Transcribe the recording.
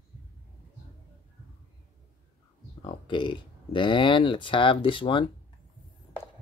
Okay. Then, let's have this one.